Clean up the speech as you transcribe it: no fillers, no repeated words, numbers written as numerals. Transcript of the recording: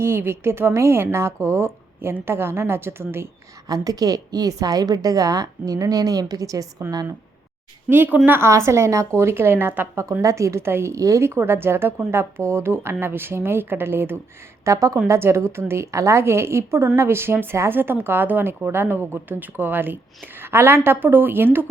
ఈ వ్యక్తిత్వమే నాకు ఎంతగానో నచ్చుతుంది. అందుకే ఈ సాయి బిడ్డగా నిన్ను నేను ఎంపిక చేసుకున్నాను. నీకున్న ఆశలైనా కోరికలైనా తప్పకుండా తీరుతాయి. ఏది కూడా జరగకుండా పోదు అన్న విషయమే ఇక్కడ లేదు. తప్పకుండా జరుగుతుంది. అలాగే ఇప్పుడున్న విషయం శాశ్వతం కాదు అని కూడా నువ్వు గుర్తుంచుకోవాలి. అలాంటప్పుడు ఎందుకు?